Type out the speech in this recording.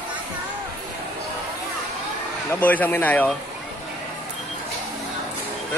Nó bơi sang bên này rồi.